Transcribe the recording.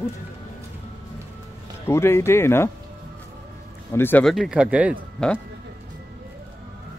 Gute Idee, ne? Und ist ja wirklich kein Geld. Hä?